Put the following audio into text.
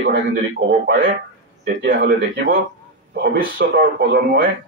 কথাখিনি যদি ক'ব পাৰে, তেতিয়াহ'লে দেখিব ভৱিষ্যতৰ প্ৰজন্মই।